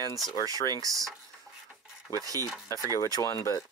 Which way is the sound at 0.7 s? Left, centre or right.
Right.